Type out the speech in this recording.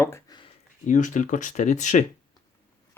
I już tylko 4-3.